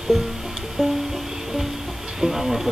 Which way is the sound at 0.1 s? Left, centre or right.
Centre.